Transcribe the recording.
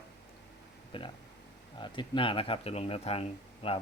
เป็น อาทิตย์หน้านะครับ จะลงแนวทางลาว